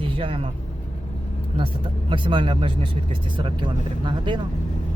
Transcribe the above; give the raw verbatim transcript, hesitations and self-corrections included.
З'їжджаємо. У нас тут максимальне обмеження швидкості сорок кілометрів на годину.